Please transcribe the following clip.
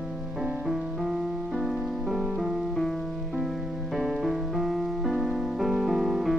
(no speech)